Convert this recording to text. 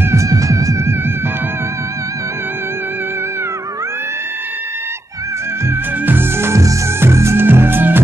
(no speech)